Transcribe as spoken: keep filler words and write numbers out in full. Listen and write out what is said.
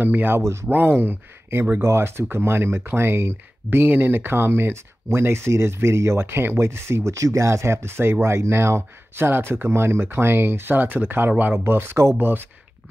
Me I was wrong in regards to Kamani McClain being in the comments when they see this video. I can't wait to see what you guys have to say right now. Shout out to Kamani McClain. Shout out to the Colorado Buffs, Sko Buffs.